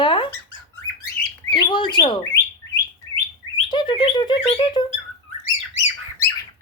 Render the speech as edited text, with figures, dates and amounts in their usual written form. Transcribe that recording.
কি বলছো? টিটু টিটু টিটু টিটু।